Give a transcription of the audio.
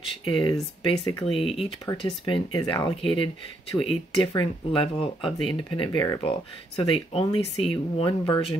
Is basically each participant is allocated to a different level of the independent variable. So they only see one version.